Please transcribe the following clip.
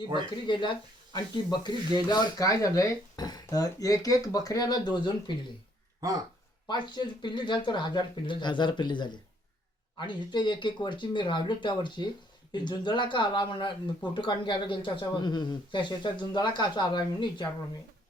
ती बकरी गेल्यात आणि ती बकरी गेल्यावर काय झालंय, एक एक बकऱ्याला दोन दोन पिल्ले. 500 पिल्ले झाले तर 1000 पिल्ले झाले. 1000 पिल्ली झाली. आणि इथे एक एक वर्षी मी राहिलो त्या वर्षी ही जुंधळा का आला म्हणा, फोटो काढून घ्यायला गेलो तसा त्या शेतात जुंधळा का असा आला म्हणून विचारलो मी.